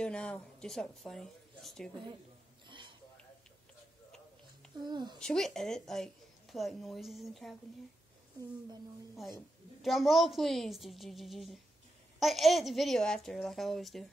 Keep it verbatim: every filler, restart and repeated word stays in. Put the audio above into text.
Do now. Do something funny. Stupid. Alright. I don't know. Should we edit, like, put, like, noises and crap in here? What do you mean by noises? Like, drum roll, please. Like, edit the video after, like I always do.